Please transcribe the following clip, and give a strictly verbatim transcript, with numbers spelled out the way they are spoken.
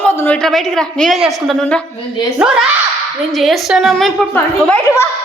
వద్దు, నువ్వు ఇట్రా బయటికి రా, నేనే చేసుకుంటా, నువ్వు రా, నువ్వు రా. నేను చేస్తానమ్మా ఇప్పుడు పని. నువ్వు బయటికి పో.